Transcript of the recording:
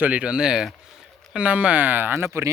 சொல்லிட்டு வந்து நம்ம அன்னபூர்ணி.